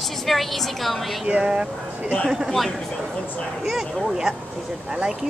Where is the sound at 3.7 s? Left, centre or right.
Centre.